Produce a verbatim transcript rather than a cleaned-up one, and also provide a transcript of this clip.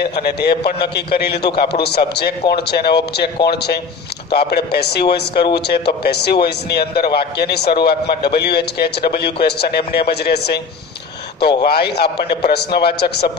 અને તે પણ નક્કી કરી લીધું કે આપણું સબ્જેક્ટ કોણ છે અને ઓબ્જેક્ટ કોણ છે. તો આપણે પેસિવ વોઇસ કરવું છે, તો પેસિવ વોઇસની અંદર વાક્યની શરૂઆતમાં W H K H W question એમને એમ જ રહેશે. તો વાય આપણને પ્રશ્નવાચક શબ્દ.